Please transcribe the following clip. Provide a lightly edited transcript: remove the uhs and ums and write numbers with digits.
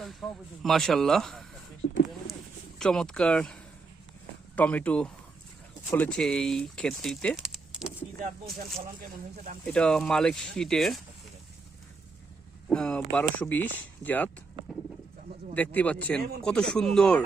মাশাল্লাহ, চমৎকার টমেটো ফলেছে এই ক্ষেতটিতে। এটা মালেক শীটের 1220 জাত। দেখতে পাচ্ছেন কত সুন্দর।